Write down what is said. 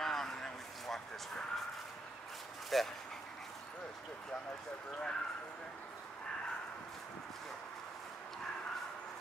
And then we can walk this way. Yeah. Good, good. See how nice that rear end is moving? Good.